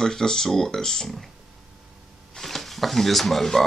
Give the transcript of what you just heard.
Soll ich das so essen? Machen wir es mal warm.